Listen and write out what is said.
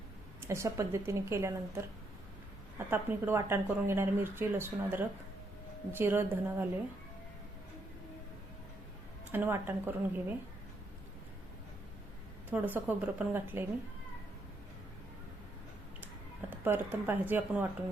अशा पद्धतीने केल्यानंतर आता आपण इकडं वाटण करून घेणार मिरची, लसूण, अद्रक, जिरं, धनं घालूया आणि वाटण करून घेऊया. थोडंसं खोबरं पण घातलं आहे मी. आता परत भाजी आपण वाटून.